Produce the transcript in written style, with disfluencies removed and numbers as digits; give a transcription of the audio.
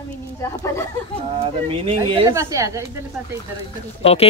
The meaning is Okay.